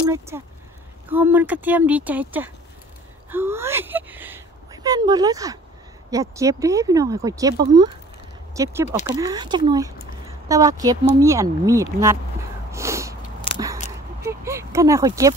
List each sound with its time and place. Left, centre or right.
0.3 s speech: centre
12.7 s snort: centre
13.5 s biting: centre
14.2 s speech: centre